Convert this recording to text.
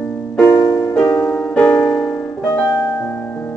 (no speech)